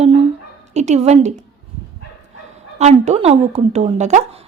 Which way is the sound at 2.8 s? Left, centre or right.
Right.